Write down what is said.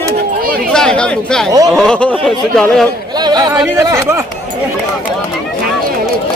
ลูกไส้ครับลูกไส้ โอ้สุดยอดเลยครับ นี่จะเสียป่ะ